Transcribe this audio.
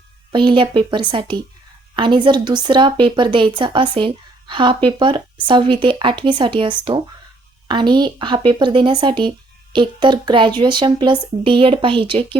पहिल्या पेपरसाठी. आणि जर दुसरा पेपर द्यायचा असेल, हा पेपर सहावी ते आठवीसाठी असतो आणि हा पेपर देण्यासाठी एकतर graduation plus D.Ed पाहिजे.